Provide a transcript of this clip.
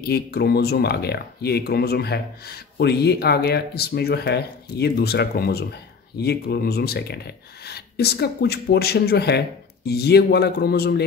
एक क्रोमोसोम आ गया, ये एक क्रोमोसोम है, और ये आ गया इसमें जो है ये दूसरा क्रोमोसोम है, ये क्रोमोसोम सेकंड है। इसका कुछ पोर्शन जो है ये वाला क्रोमोसोम ले।